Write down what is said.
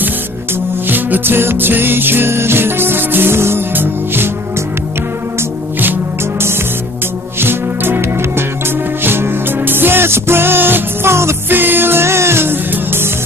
The temptation is to steal. Desperate for the feeling.